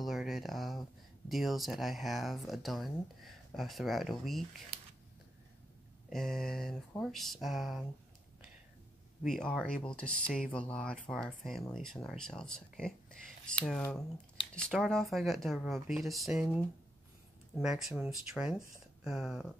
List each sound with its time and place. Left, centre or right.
0.0 s a sound: centre
1.3 s speech: centre
6.0 s speech: centre
9.2 s speech: centre